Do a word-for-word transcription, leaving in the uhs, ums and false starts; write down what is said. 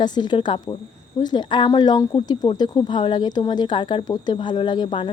সিল্কের কাপড়, বুঝলে? আর আমার লং কুর্তি পরতে খুব ভালো লাগে। তোমাদের কার কার পরতে ভালো লাগে বানানো।